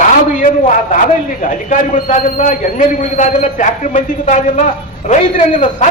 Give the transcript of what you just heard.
ಯಾವುದು ಏನು ಆ ದಾದ ಇಲ್ಲಿ ಈಗ ಅಧಿಕಾರಿಗಳು ದಾದಿಲ್ಲ, MLAಗಳಿಗೆ ದಾದಿಲ್ಲ, ಫ್ಯಾಕ್ಟ್ರಿ ಮಂದಿಗೆ ದಾದಿಲ್ಲ, ರೈತರು ಏನಿಲ್ಲ.